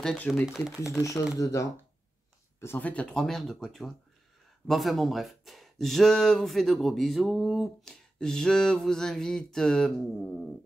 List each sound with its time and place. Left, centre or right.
0.3 s speech: centre
1.0 s speech: left
2.8 s speech: centre